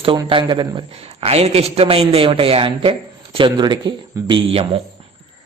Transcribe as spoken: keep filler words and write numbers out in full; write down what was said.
ఉంటాం కదండి. మరి ఆయనకి ఇష్టమైంది ఏమిటయ్యా అంటే చంద్రుడికి బియ్యము.